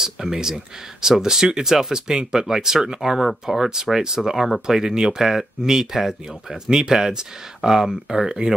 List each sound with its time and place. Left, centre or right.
0.0 s speech: centre